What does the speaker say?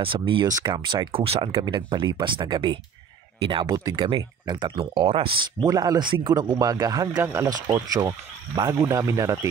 Sa Mios Campsite kung saan kami nagpalipas ng gabi. Inabot din kami ng 3 oras mula alas 5 ng umaga hanggang alas 8 bago namin narating.